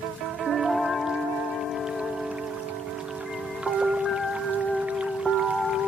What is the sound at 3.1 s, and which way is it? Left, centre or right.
Music, right.